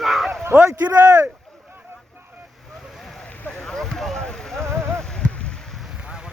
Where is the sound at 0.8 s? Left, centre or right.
Right.